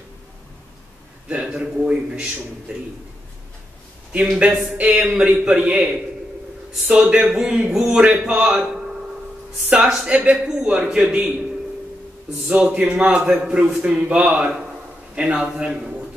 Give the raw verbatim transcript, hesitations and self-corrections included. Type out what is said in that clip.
Dhe e dërgoi me shumë dritë. T'i mbes emri për jetë, sot e vum gurë e parë, sa është e bekuar kjo ditë. Zoti madh e pruftë mbarë, e na dhënë.